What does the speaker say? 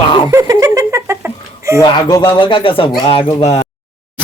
वाघोबा बघा कसा वाघोबा.